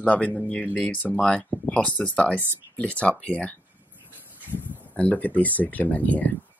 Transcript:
Loving the new leaves of my hostas that I split up here. And look at these cyclamen here.